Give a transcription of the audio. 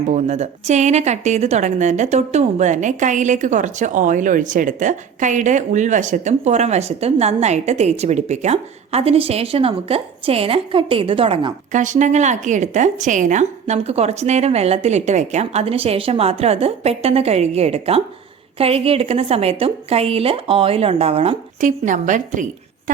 പോകുന്നത്. ചേന കട്ട് ചെയ്ത് തുടങ്ങുന്നതിന്റെ തൊട്ട് മുമ്പ് തന്നെ കയ്യിലേക്ക് കുറച്ച് ഓയിൽ ഒഴിച്ചെടുത്ത് കൈയുടെ ഉൾവശത്തും പുറം വശത്തും നന്നായിട്ട് തേച്ച് പിടിപ്പിക്കാം. അതിനുശേഷം നമുക്ക് ചേന കട്ട് ചെയ്ത് തുടങ്ങാം. കഷ്ണങ്ങളാക്കിയെടുത്ത ചേന നമുക്ക് കുറച്ചു നേരം വെള്ളത്തിലിട്ട് വെക്കാം. അതിനുശേഷം മാത്രം അത് പെട്ടെന്ന് കഴുകിയെടുക്കാം. കഴുകിയെടുക്കുന്ന സമയത്തും കയ്യിൽ ഓയിൽ ഉണ്ടാവണം. Tip number 3.